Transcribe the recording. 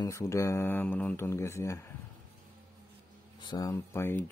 Yang sudah menonton guys ya. Sampai.